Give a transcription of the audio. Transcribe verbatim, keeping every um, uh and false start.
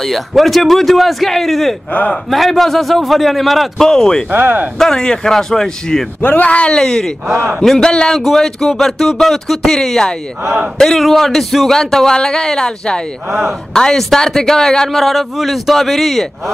War Jabuuti waa iska ceyridee, maxay Boosaaso u fadhiyaan Imaaraadku? Bowe, danan iyo Karaash waa heshiiyeen. War waxaa la yidhi ninbalaan guwaydkuu bartuu bawd ku tiriyaaye, irir woodhi suugaanta waa laga ilaalshaaye, ay istaarti gabaygaan mar hore fuulistobiriye.